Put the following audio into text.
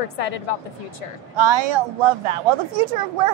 Excited about the future. I love that. Well, the future of